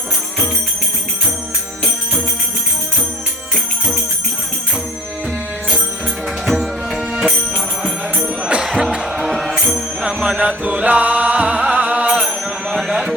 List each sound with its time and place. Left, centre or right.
6.4 s music: centre
8.2 s music: right
9.1 s music: centre
10.4 s music: right
12.7 s a sound: centre